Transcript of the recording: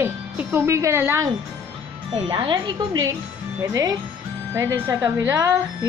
Ikubli ka na lang. Kailangan ikubli. Pwede? Pwede sa kabila.